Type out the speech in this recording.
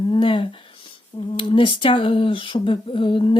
Щоб не